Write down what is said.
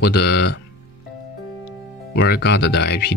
获得 WireGuard 的 IP。